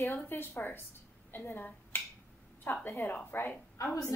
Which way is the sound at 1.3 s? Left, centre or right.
Left.